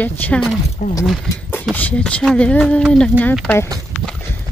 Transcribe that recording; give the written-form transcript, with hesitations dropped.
Cha chaเลยnó nháไป.